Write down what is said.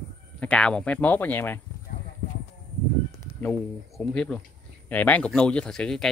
Nó cao 1,1 m đó nha bạn. Nu khủng khiếp luôn. Cái này bán cục nu chứ thật sự cái cây.